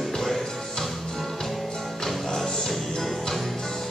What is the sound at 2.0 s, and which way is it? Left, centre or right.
Music, centre.